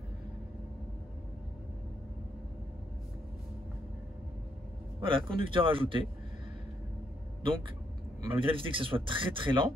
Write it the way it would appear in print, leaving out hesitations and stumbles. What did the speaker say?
Voilà, conducteur ajouté. Donc, malgré le fait que ce soit très très lent,